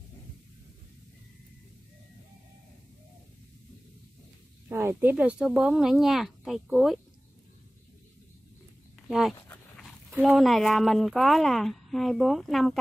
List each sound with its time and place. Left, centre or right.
4.6 s speech: centre
10.1 s speech: centre